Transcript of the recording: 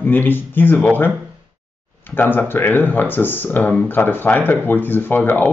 Nämlich diese Woche, ganz aktuell, heute ist gerade Freitag, wo ich diese Folge